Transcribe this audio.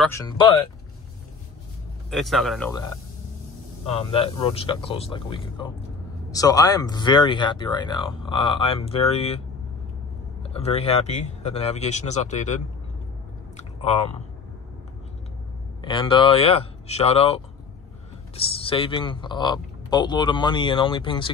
But it's not gonna know that. That road just got closed like a week ago. So I am very happy right now. I'm very, very happy that the navigation is updated. Yeah, shout out to saving a boatload of money and only paying